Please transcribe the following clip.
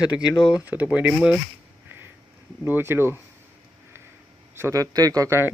1 kilo, 1.5, 2 kilo. So total kau akan